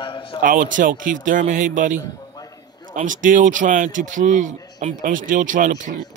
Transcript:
I would tell Keith Thurman, hey, buddy, I'm still trying to prove. I'm still trying to